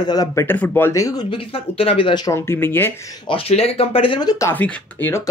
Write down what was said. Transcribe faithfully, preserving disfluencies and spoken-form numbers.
ज़्यादा better football देंगे, क्योंकि उज्बेकिस्तान उतना भी ज़्यादा स्ट्रॉन्ग टीम नहीं है ऑस्ट्रेलिया के कंपैरिजन में, तो काफ़ी you know.